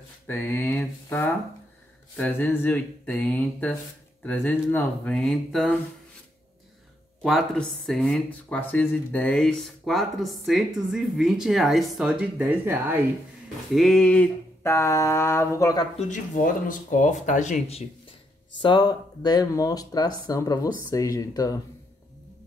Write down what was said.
70, 380, 390, 400, 410, 420 reais só de 10 reais. Eita, vou colocar tudo de volta nos cofres, tá, gente? Só demonstração pra vocês, gente. Então.